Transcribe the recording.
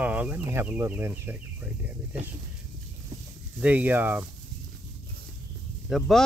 Let me have a little insect spray, Debbie. The bug.